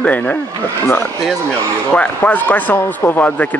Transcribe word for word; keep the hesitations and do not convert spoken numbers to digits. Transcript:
Bem, né? Com certeza, meu amigo. Quais, quais, quais são os povoados aqui?